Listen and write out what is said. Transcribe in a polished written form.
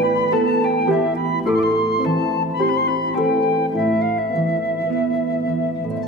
(no speech)